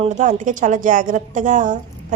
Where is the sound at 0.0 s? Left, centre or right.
Right.